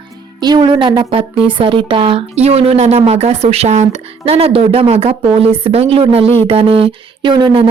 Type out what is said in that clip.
ಇವಳು ನನ್ನ ಪತ್ನಿ ಸರಿತಾ. ಇವನು ನನ್ನ ಮಗ ಸುಶಾಂತ್. ನನ್ನ ದೊಡ್ಡ ಮಗ ಪೊಲೀಸ್, ಬೆಂಗಳೂರಿನಲ್ಲಿ ಇದ್ದಾನೆ. ಇವನು ನನ್ನ